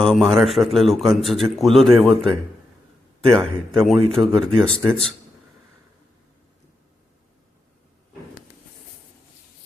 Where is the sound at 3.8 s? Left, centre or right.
Centre.